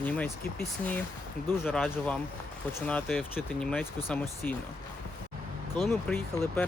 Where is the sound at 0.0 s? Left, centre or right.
Centre.